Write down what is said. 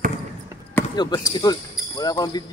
Yo, basta wala akong video.